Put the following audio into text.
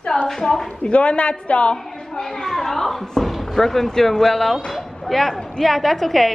You go in that stall. Brooklyn's doing Willow. Yeah, yeah, that's okay.